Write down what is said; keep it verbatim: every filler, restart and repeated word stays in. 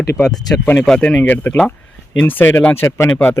பார்த்து செக் பண்ணி பார்த்து நீங்கள் எடுத்துக்கலாம். இன்சைடெல்லாம் செக் பண்ணி பார்த்து.